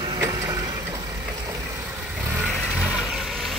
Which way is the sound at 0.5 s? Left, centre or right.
Right.